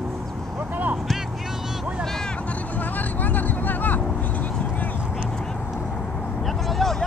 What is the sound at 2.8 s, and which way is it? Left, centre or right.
Vehicle, left.